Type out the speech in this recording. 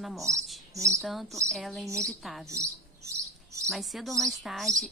Na morte. No entanto, ela é inevitável. Mais cedo ou mais tarde,